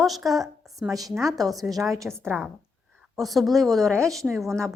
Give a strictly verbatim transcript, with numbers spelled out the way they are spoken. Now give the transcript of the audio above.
Ложка – смачна та освіжаюча страва. Особливо доречною вона.